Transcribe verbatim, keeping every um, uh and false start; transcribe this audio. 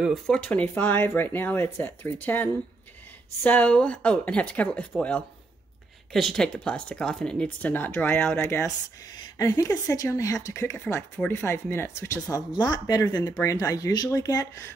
four twenty-five, right now it's at three ten. So, oh, and have to cover it with foil because you take the plastic off and it needs to not dry out, I guess. And I think it said you only have to cook it for like forty-five minutes, which is a lot better than the brand I usually get,